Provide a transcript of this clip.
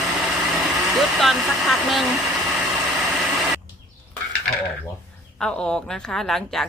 หยุดก่อนสักพักหนึ่ง เอาออกวะ เอาออกนะคะ หลังจาก